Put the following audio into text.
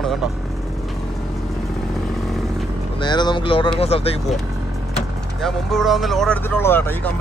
കണ്ടോ. നേരെ നമുക്ക് ലോഡ് എടുക്കുന്ന സ്ഥലത്തേക്ക് പോവാം. ഞാൻ മുമ്പ് ഇവിടെ വന്ന് ലോഡ് എടുത്തിട്ടുള്ളതാട്ടോ ഈ കമ്പനി.